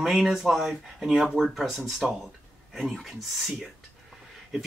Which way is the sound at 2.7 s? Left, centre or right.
Centre.